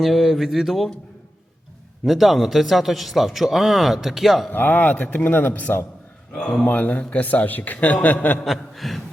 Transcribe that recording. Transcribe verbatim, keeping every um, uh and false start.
Відвідував? Недавно, тридцятого числа. Вчо... А, так я. А, так ти мене написав. Нормально, красавчик.